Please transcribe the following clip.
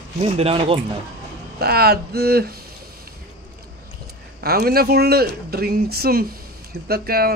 നീ എന്തിനാ അവനെ കൊന്നേ? അത് ആ പിന്നെ ഫുള്ള് ഡ്രിങ്ക്സും ഇതൊക്കെ.